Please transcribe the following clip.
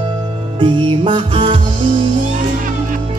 Di maamin.